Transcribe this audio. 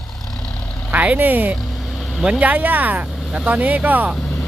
ไถนี่ เหมือนย้ายหญ้าแต่ตอนนี้ก็